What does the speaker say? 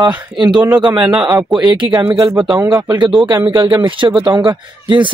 इन दोनों का मैं ना आपको एक ही केमिकल बताऊंगा, बल्कि दो केमिकल का मिक्सचर बताऊंगा जिनसे।